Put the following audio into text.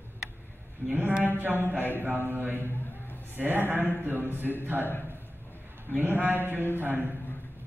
Những ai trông cậy vào Người sẽ am tường sự thật. Những ai trung thành.